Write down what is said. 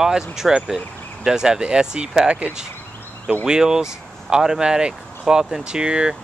Dodge Intrepid does have the SE package, the wheels, automatic, cloth interior.